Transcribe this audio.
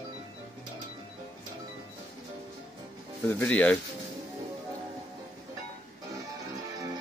For the video.